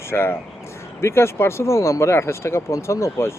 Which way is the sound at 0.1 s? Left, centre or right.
Left.